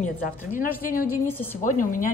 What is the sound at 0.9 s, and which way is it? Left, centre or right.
A woman's voice, left.